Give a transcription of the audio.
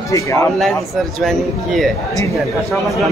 ठीक है। Online sir joining किए, ठीक है। अच्छा।